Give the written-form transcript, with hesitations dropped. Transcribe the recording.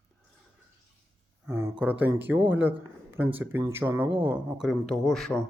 Коротенький огляд. В принципі, нічого нового, окрім того, що.